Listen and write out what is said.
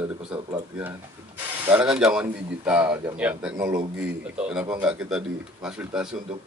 Di pusat pelatihan. Sekarang kan zaman digital, zaman teknologi. Betul. Kenapa nggak kita difasilitasi untuk